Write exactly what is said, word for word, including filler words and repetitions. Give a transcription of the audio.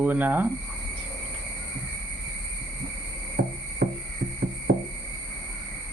ന.